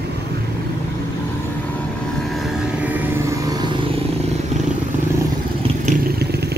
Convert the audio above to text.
(no speech)